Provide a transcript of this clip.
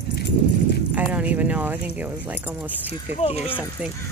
I don't even know. I think it was like almost $250 or something.